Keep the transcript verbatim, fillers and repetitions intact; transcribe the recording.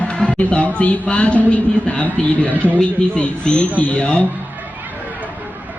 ที่สองสีฟ้าช่องวิ่งที่สามสีเหลืองช่องวิ่งที่สี่สีเขียว